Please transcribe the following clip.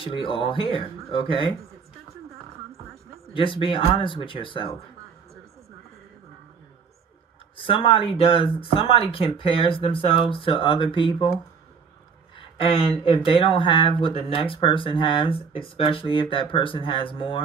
All here, okay? Just be honest with yourself. Somebody compares themselves to other people. And if they don't have what the next person has, especially if that person has more,